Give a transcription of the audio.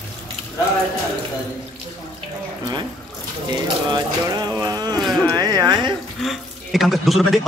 हाँ? ए, चोड़ा, आए, आए। एक काम कर, 200 रुपए दे।